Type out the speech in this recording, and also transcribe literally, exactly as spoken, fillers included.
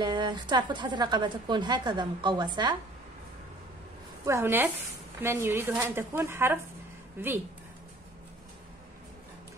اختار فتحة الرقبة تكون هكذا مقوسة، وهناك من يريدها أن تكون حرف V.